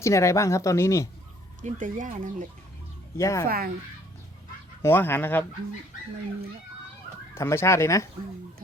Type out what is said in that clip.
กินอะไรบ้างครับตอนนี้นี่ กินแต่หญ้านั่นแหละ หญ้า ฟาง หัวอาหารนะครับ ไม่มีแล้ว ธรรมชาติเลยนะ อืม